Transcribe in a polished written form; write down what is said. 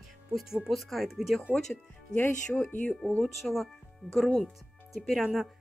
Пусть выпускает где хочет. Я еще и улучшила грунт. Теперь она